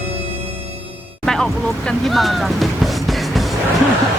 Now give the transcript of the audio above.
ไปออกรบกันที่บางระจัน